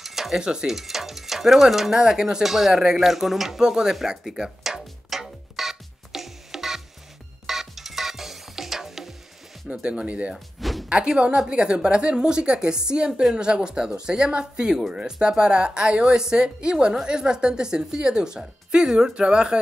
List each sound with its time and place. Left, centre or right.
0.0 s speech: centre
3.9 s music: centre
9.7 s a woman's voice: centre
10.3 s a sound: centre
10.9 s a woman's voice: centre